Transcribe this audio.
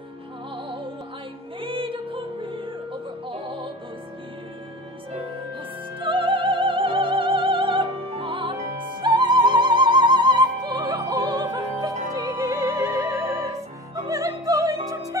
How I made a career over all those years. A star for over 50 years. Well, I'm going to